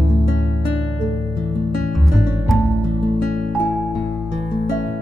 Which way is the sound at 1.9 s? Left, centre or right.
Centre.